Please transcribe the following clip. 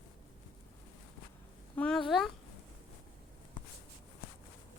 Mağaza.